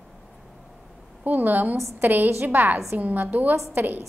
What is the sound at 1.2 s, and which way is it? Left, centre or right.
A woman's voice, right.